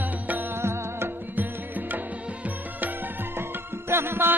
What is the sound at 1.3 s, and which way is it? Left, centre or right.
Music, right.